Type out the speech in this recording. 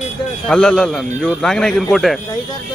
ಅಲ್ಲಲ್ಲ, ಇವ್ರು ನಾಗನಾಯಕನ ಕೋಟೆ.